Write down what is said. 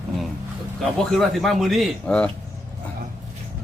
ก็บ่คือว่าสิมามื้อนี้ เออ